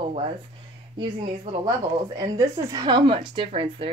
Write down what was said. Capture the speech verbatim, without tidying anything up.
Was using these little levels, and this is how much difference there